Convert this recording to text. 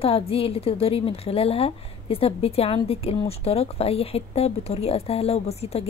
دي اللي تقدري من خلالها تثبتي عندك المشترك في اي حتة بطريقة سهلة وبسيطة.